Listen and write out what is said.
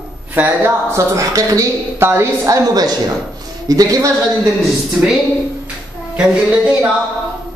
فهذا ستحقق لي طاليس المباشرة. إذا كيفاش غادي ندير نجز التمرين؟ كندير لدينا.